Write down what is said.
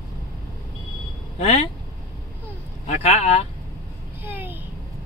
हैं? खा आ।